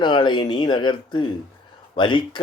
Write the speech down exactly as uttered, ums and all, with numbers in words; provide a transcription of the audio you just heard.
நாளை நீ நகர்த்து வலிக்க.